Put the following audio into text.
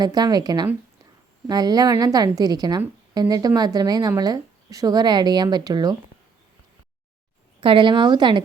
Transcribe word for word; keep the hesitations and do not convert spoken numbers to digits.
തണുക്കാൻ വെക്കണം. നല്ലവണ്ണം തണുത്തിരിക്കണം. എന്നിട്ട് മാത്രമേ നമ്മൾ ഷുഗർ ആഡ് ചെയ്യാൻ പറ്റുള്ളൂ. കടലമാവ് തണു.